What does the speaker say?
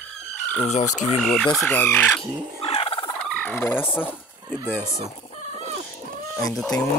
Os ovos que vingou dessa galinha aqui, dessa e dessa. Ainda tem um.